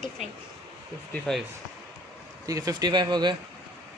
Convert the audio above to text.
55। 55, ठीक है, 55 हो गए।